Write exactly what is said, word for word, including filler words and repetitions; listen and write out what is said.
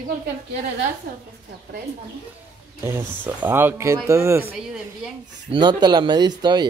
Porque él quiere dárselo, pues que aprenda, ¿no? Eso. Ah, ok, entonces. Que me ayuden bien. No te la mediste hoy.